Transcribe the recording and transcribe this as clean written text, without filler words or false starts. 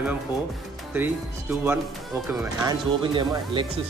Ma'am 4 3 2 1. Okay ma'am, hands open చేయమా, legs.